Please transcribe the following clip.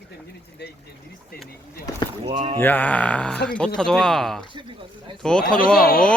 이야, 좋다 좋아. 좋다 좋아.